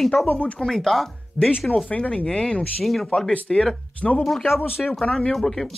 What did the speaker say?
Tentar o bambu de comentar, desde que não ofenda ninguém, não xingue, não fale besteira, senão eu vou bloquear você, o canal é meu, eu bloqueio você.